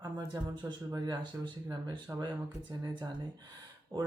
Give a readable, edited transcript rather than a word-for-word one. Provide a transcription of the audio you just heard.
আমার যেমন শ্বশুরবাড়ির আশেপাশে গ্রামের সবাই আমাকে চেনে জানে। ওরা।